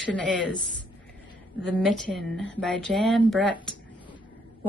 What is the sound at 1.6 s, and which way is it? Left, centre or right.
Speech, centre.